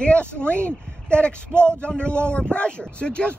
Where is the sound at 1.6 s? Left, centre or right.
Left.